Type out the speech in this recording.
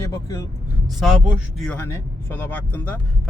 Bakıyor, sağ boş diyor hani sola baktığında.